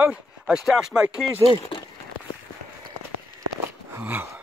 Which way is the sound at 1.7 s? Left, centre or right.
Left.